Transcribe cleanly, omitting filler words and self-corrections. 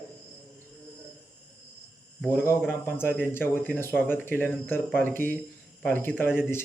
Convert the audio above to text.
बोरगाव ग्रामपंचायत यांच्या वतीनं स्वागत केल्यानंतर पालखी पालखी तळाच्या दिशेने.